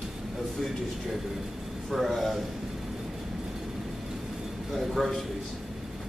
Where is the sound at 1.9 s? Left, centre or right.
Centre.